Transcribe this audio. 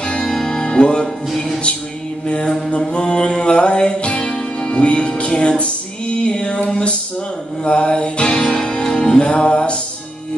What we dream in the moonlight, we can't see in the sunlight. Now I see.